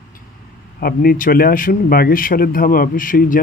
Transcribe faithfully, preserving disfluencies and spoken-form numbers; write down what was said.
আপনি চলে আসুন বাগেশ্বরের ধাম, অবশ্যই যান।